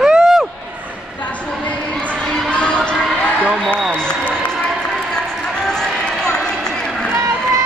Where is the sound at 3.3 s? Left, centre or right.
Right.